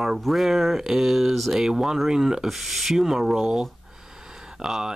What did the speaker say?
Our rare is a Wandering Fumarole.